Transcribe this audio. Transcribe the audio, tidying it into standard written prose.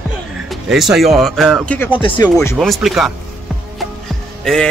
É isso aí, ó. O que que aconteceu hoje? Vamos explicar.